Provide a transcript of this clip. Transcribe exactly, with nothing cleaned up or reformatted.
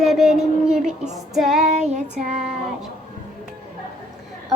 De benim gibi iste yeter.